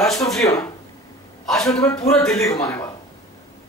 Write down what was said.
आज तुम फ्री हो ना? आज मैं तुम्हें पूरा दिल्ली घुमाने वाला हूँ।